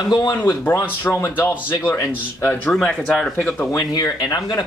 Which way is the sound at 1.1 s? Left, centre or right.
Left.